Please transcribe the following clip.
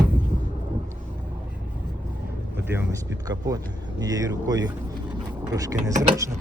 Подивимось під капот. Однією рукою трошки незручно.